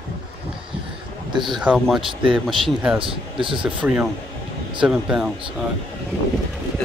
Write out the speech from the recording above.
This is how much the machine has. This is the Freon, 7 pounds.